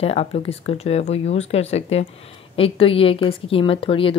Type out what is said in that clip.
है, आप लोग इसको जो है वो यूज़ कर सकते हैं। एक तो ये है कि इसकी कीमत थोड़ी है।